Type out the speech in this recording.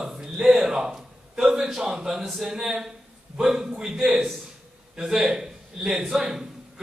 Vlera të veçanta nëse ne bëjmë kujdes dhe lexojmë.